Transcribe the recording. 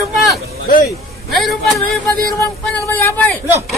రూపాయలు, 1000 రూపాయలు, 1010, 20, 30, 40, 50.